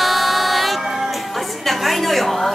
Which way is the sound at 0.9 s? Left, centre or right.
Centre.